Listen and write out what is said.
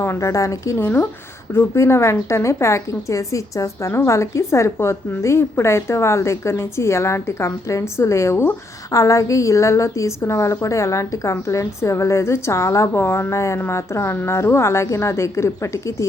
ఉండడానికి నేను రుబ్బిన వెంటనే ప్యాకింగ్ చేసి ఇచ్చేస్తాను, వాళ్ళకి సరిపోతుంది. ఇప్పుడైతే వాళ్ళ దగ్గర నుంచి ఎలాంటి కంప్లైంట్స్ లేవు. అలాగే ఇళ్ళల్లో తీసుకున్న వాళ్ళు కూడా ఎలాంటి కంప్లైంట్స్ ఇవ్వలేదు, చాలా బాగున్నాయని మాత్రం అన్నారు. అలాగే నా దగ్గర ఇప్పటికీ.